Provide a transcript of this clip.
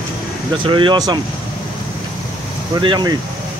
That's really awesome. Really yummy.